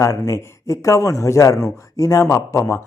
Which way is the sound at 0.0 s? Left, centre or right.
Left.